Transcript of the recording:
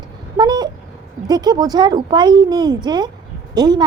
মানে দেখে বোঝার উপায়ই নেই যে এই।